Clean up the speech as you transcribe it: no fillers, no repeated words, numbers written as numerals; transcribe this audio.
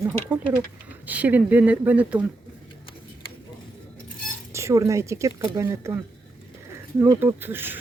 Кольору. Ще він Бенетон. Чорна етикетка Бенетон. Ну тут.